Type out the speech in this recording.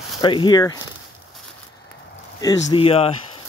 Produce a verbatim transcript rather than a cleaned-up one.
Right here is the uh,